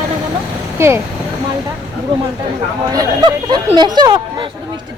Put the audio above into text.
কে? মালটা, বুড়ো মালটা। মেশো। হ্যাঁ, শুধু মিষ্টি।